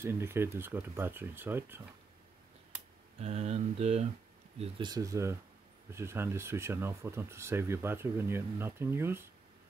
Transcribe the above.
Indicate it's got a battery inside, and this is a which is handy switch and off button to save your battery when you're not in use.